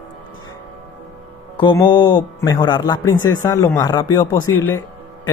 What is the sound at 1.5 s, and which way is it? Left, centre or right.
A man's voice, centre.